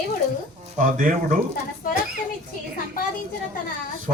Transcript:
దేవుడు ఆ దేవుడు తన స్వరక్తమిచ్చి సంపాదించిన తన.